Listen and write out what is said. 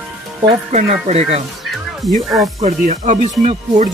Of करना पड़ेगा। ये ऑफ कर दिया। अब इसमें 4